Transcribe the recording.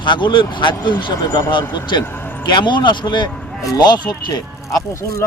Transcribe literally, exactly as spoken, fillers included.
ছাগলের খাদ্য হিসাবে ব্যবহার করছেন, কেমন আসলে লস হচ্ছে? প্রচুর।